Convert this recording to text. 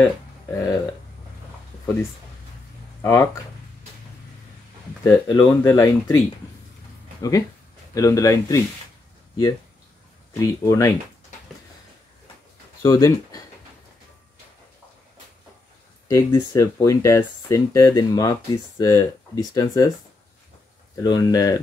For this arc, the along the line 3, okay, along the line 3 here 309. So then take this point as center, then mark these distances along